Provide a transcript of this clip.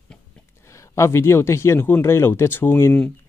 A video te hian hun reilo te chhungin.